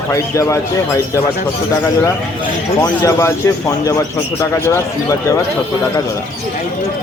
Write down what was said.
White জাবা আছে, white জাবা 600 টাকা জোড়া। ফন জাবা আছে, ফন জাবা 600 টাকা জোড়া। সিলভার জাবা 600 টাকা জোড়া।